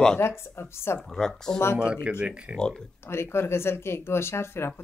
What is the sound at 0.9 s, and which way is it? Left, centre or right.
Speech, centre.